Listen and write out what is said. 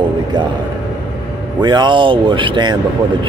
Holy God. We all will stand before the